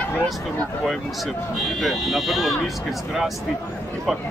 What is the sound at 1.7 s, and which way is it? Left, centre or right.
Speech, centre.